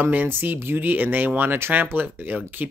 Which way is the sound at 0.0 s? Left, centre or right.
Right.